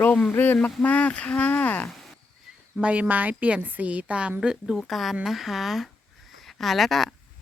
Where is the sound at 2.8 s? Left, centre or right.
Right.